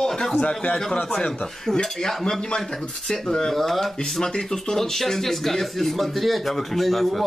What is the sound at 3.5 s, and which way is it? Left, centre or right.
Speech, centre.